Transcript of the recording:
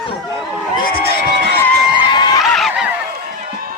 ವೇದಿಕೆಯ ಬಲಭಾಗಕ್ಕೆ.